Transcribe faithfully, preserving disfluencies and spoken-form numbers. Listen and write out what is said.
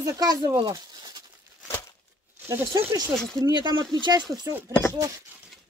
Заказывала. Это все пришло? Сейчас ты мне там отмечай, что все пришло.